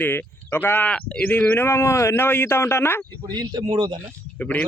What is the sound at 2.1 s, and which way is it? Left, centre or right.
Speech, left.